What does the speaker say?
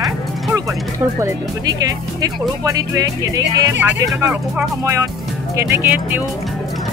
সৰু পোৱালিটো। সৰু পোৱালিটো। গতিকে সেই সৰু পোৱালিটোৱে কেনেকৈ মাক দেউতাকৰ অসুখৰ সময়ত কেনেকৈ তেওঁ।